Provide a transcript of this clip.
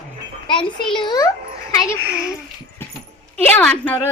Pencil. ఏమంటున్నారు?